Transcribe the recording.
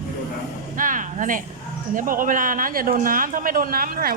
นั่นแหละถึงได้บอกว่าเวลานะอย่าโดนน้ำถ้าไม่โดนน้ำมันหาย